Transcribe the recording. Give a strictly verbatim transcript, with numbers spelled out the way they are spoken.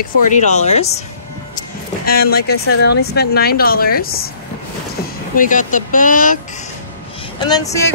forty dollars. And like I said, I only spent nine dollars. We got the book. And then see, I